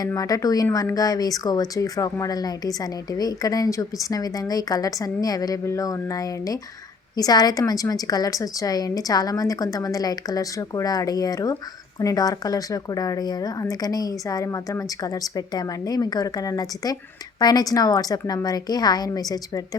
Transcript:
అనమాట. 2 in 1గా వేసుకోవచ్చు ఈ frock model nighties అనేటివి. ఇక్కడ నేను చూపించిన విధంగా ఈ కలర్స్ అన్నీ అవైలబుల్లో ఉన్నాయండి. ఈసారి అయితే మంచి మంచి కలర్స్ వచ్చాయండి. చాలామంది కొంతమంది లైట్ కలర్స్లో కూడా అడిగారు, కొన్ని డార్క్ కలర్స్లో కూడా అడిగారు. అందుకని ఈసారి మాత్రం మంచి కలర్స్ పెట్టామండి. మీకు ఎవరికైనా నచ్చితే పైన ఇచ్చిన వాట్సాప్ నెంబర్కి హాయ్ అని మెసేజ్ పెడితే.